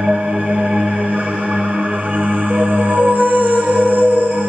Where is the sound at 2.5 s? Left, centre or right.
Right.